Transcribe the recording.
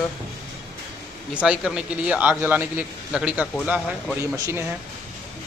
घिसाई करने के लिए, आग जलाने के लिए लकड़ी का कोयला है और ये मशीनें हैं।